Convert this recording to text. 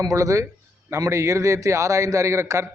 பொழுது நம்முடைய இருதயத்தை ஆராய்ந்து அறிகிற.